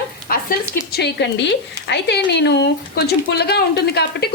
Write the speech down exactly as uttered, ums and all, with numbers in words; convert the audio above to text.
అస్సలు స్కిప్ చేయకండి. అయితే నేను కొంచెం పుల్లగా ఉంటుంది కాబట్టి.